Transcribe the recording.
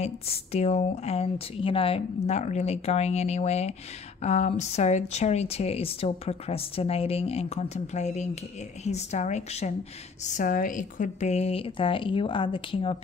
Still and, you know, not really going anywhere. So Charioteer is still procrastinating and contemplating his direction. So it could be that you are the King of